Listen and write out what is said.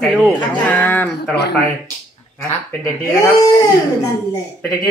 ลูกน้องอาร์ม ตลอดไปนะเป็นเด็กดีนะครับ นั่นแหละ เป็นเด็กดี